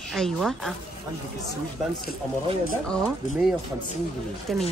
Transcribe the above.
أيوه. عندك ال sweatpants القمرايه ده ب 150 جنيه. تمام.